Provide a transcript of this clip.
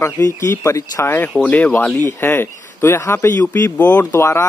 12वीं की परीक्षाएं होने वाली हैं। तो यहाँ पे यूपी बोर्ड द्वारा